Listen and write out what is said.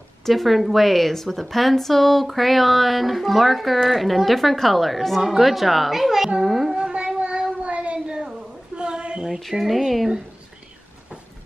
Different ways with a pencil, crayon, marker, and then different colors. Wow. Good job. Write your name.